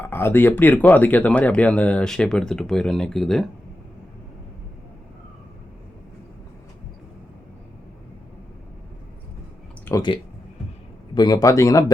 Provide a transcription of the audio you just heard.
அது எப்படி இருக்கோ அதுக்கேற்ற மாதிரி அப்படியே அந்த ஷேப் எடுத்துகிட்டு போயிடும் நெக்குது. ஓகே, இப்போ இங்கே பார்த்தீங்கன்னா.